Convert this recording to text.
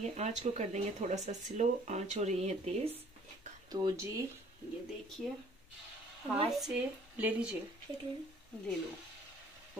ये आंच को कर देंगे थोड़ा सा स्लो, आंच हो रही है तेज़। तो जी ये देखिए हाथ से ले लीजिए, ले लो।